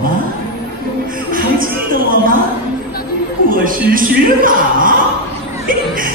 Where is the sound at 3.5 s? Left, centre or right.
Right.